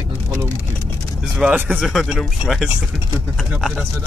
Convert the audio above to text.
Und voll umkippen. Das war's, also den umschmeißen. Ich glaube, das wird.